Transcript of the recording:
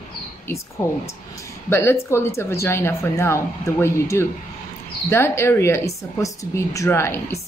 is called. But let's call it a vagina for now, the way you do. That area is supposed to be dry. It's